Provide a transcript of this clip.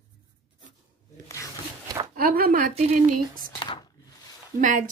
अब हम आते हैं नेक्स्ट।